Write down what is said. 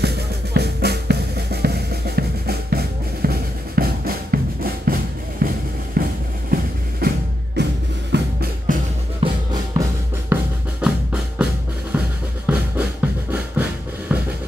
(no speech)